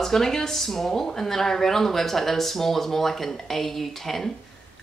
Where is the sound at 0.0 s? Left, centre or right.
Centre.